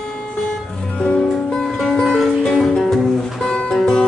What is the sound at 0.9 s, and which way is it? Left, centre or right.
Music, centre.